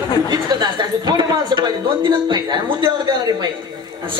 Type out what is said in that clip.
हीच कथा असते. असे थोडे माणसं पाहिजे, दोन तीनच पाहिजे आणि मुद्द्यावर देणारे पाहिजे.